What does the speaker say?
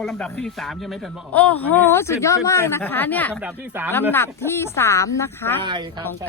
ลำดับที่3ใช่ไหมท่านผอ โอ้โห สุดยอดมากนะคะเนี่ย ลำดับที่3 ลำดับที่3นะคะ ใช่ครับ ของ